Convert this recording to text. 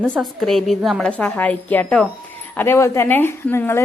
Subscribe ചെയ്ത് നമ്മളെ സഹായിക്കുക കേട്ടോ. അതേപോലെ തന്നെ നിങ്ങൾ